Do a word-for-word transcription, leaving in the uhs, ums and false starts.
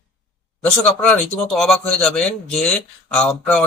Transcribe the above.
দর্শক, আপনারা রীতিমতো অবাক হয়ে যাবেন যে আপনারা।